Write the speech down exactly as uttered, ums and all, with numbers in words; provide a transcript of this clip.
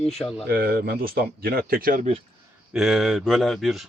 İnşallah. E, Memduh Ustam yine tekrar bir e, böyle bir.